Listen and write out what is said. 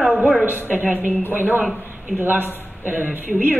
Works that has been going on in the last few years.